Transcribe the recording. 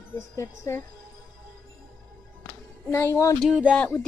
This gets there. Now you want to do that with